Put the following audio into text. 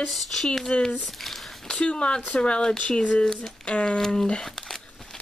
Cheeses, 2 mozzarella cheeses, and